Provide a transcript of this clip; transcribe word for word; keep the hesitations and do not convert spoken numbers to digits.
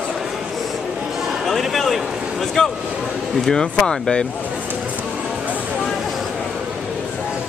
Belly to belly. Let's go. You're doing fine, babe.